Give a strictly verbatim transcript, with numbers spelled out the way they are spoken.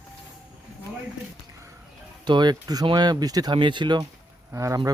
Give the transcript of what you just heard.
তো একটু সময় বৃষ্টি থামিয়েছিল আর আমরা।